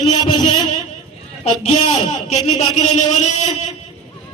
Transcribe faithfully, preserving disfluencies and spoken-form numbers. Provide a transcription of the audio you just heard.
કેટલી આપે છે? અગિયાર. કેટલી બાકી રહી લેવાની?